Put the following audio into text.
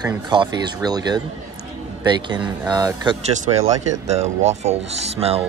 Cream coffee is really good. Bacon cooked just the way I like it. The waffles smell